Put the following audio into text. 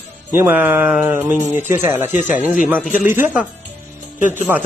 Nhưng mà mình chia sẻ là chia sẻ những gì mang tính chất lý thuyết thôi. Chứ bản.